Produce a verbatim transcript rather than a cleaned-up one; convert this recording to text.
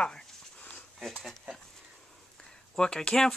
Look, I can't.